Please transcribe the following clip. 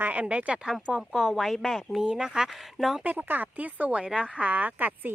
แอมได้จัดทำฟอร์มกอไว้แบบนี้นะคะ น้องเป็นกาบที่สวยนะคะ กัดสี